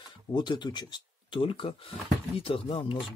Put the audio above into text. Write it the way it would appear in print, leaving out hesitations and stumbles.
Вот эту часть только. И тогда у нас